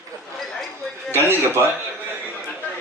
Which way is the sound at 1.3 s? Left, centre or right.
Right.